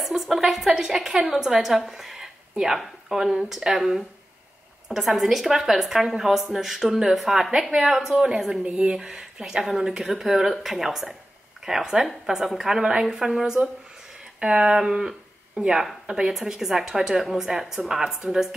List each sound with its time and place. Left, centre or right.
0.0 s a woman's voice: centre